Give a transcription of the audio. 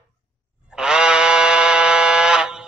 Nun.